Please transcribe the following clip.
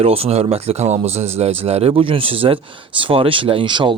Olsun hörmətli kanalımızın izləyiciləri. Bu gün sizə sifariş ilə inşa.